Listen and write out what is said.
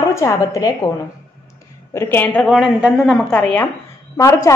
മറുചാപത്തിലെ കോണും. ഒരു കേന്ദ്രകോൺ എന്തെന്ന് നമുക്കറിയാം.